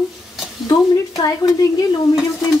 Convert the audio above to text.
2 minute fry होने देंगे लो medium flame.